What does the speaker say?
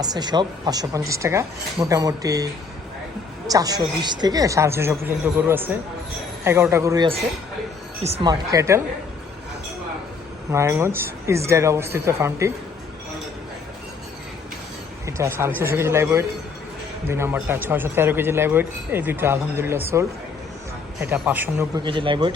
আছে সব 550 টাকা। মোটামুটি 420 থেকে 650 পর্যন্ত গরু আছে। 11টা গরুই আছে। স্মার্ট ক্যাটেল, নারায়ণগঞ্জ ইসডাইড অবস্থিত ফার্মটি। এটা 650 KG live weight. 2 নম্বরটা 613 KG live weight. এই দুইটা আলহামদুলিল্লাহ সোল্ড। এটা 590 KG live weight.